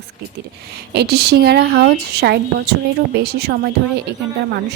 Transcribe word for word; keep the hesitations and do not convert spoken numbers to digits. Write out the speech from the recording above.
সংস্কৃতির। এটি সিঙ্গারা হাউস ষাট বছরেরও বেশি সময় ধরে এখানকার মানুষ।